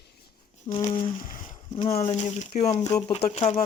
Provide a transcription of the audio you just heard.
No ale nie wypiłam go, bo ta kawa